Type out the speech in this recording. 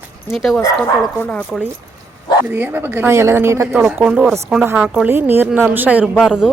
ನೀಟಾಗಿ ಒರೆಸ್ಕೊಂಡು ತೊಳ್ಕೊಂಡು ಹಾಕೊಳ್ಳಿ. ಎಲೆನ ನೀಟಾಗಿ ತೊಳ್ಕೊಂಡು ಒರೆಸ್ಕೊಂಡು ಹಾಕೊಳ್ಳಿ. ನೀರಿನ ಅಂಶ ಇರಬಾರ್ದು.